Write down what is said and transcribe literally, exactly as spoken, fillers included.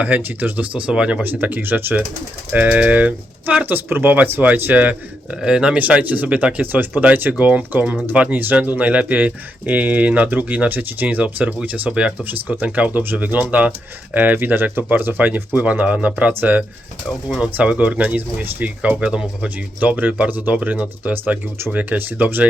Zachęci też do stosowania właśnie takich rzeczy. E, warto spróbować, słuchajcie, e, namieszajcie sobie takie coś, podajcie gołąbkom dwa dni z rzędu najlepiej i na drugi, na trzeci dzień zaobserwujcie sobie, jak to wszystko, ten kał dobrze wygląda. E, widać, jak to bardzo fajnie wpływa na, na pracę ogólną całego organizmu. Jeśli kał, wiadomo, wychodzi dobry, bardzo dobry, no to to jest tak i u człowieka, jeśli dobrze.